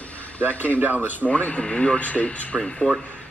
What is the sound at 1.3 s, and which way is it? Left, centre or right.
Speech, left.